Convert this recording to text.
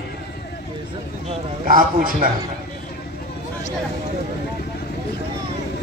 कहा पूछना है?